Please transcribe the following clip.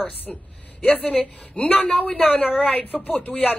Person. You see me? None of we not no right for put we hand.